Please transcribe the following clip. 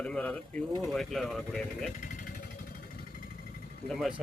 வராது, பியூர் ஒயிட்டில் வரக்கூடியதுங்க. இந்த மாதிரி.